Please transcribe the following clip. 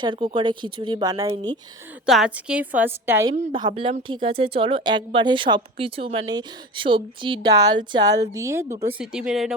Pressure কুকারে খিচুড়ি বানাইনি। তো আজকেই ফার্স্ট টাইম ভাবলাম ঠিক আছে চলো একবারে সব কিছু মানে সবজি, ডাল, চাল দিয়ে দুটো সিটি মেরে নেবো।